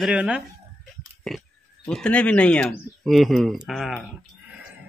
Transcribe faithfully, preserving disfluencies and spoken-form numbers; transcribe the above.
रहे हो ना, उतने भी नहीं हैं हम। हम्म। हाँ।